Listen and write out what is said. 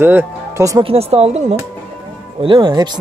Tost makinesi de aldın mı? Öyle mi? Hepsini.